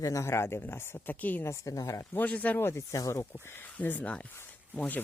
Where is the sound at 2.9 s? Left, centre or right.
Left.